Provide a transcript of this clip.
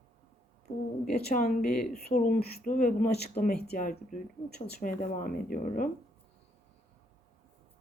Bu geçen bir sorulmuştu ve bunu açıklama ihtiyacı duydum. Çalışmaya devam ediyorum.